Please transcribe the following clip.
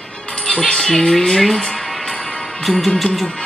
Okey. Jom, jom, jom, jom.